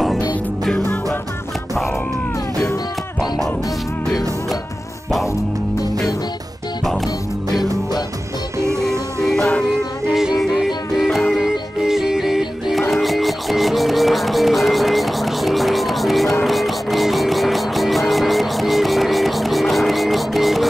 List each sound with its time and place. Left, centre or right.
8.5 s music: right
9.2 s music: centre
9.7 s music: centre